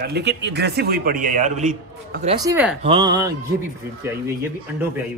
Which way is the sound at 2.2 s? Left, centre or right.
Centre.